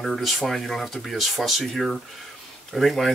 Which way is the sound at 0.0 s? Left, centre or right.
Centre.